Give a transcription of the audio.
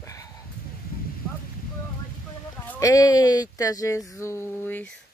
Eita, Jesus.